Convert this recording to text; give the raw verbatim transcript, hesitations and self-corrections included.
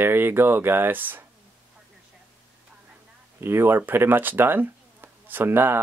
There you go, guys. You are pretty much done. So now